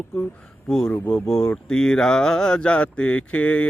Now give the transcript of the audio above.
পূর্ববর্তীরা যাতে খেয়ে।